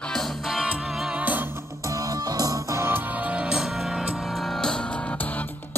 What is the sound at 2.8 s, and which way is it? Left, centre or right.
Music, right.